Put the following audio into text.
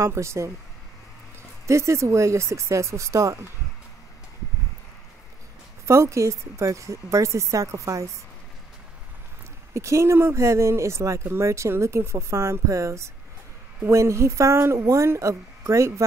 Accomplishing. This is where your success will start. Focus versus sacrifice. The kingdom of heaven is like a merchant looking for fine pearls. When he found one of great